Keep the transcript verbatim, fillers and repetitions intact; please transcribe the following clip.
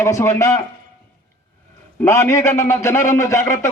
ಬಸವಣ್ಣ, ನಾನೀಗ ನನ್ನ ಜನರನ್ನು ಜಾಗೃತ.